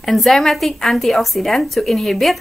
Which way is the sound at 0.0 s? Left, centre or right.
Centre.